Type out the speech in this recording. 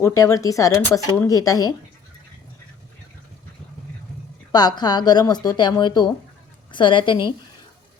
ओट्यावरती सारण पसरवून घेत आहे. पाक हा गरम असतो, त्यामुळे तो सराट्याने.